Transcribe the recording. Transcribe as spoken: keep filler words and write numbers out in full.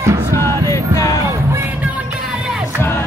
Shut it down. We don't get it. Shut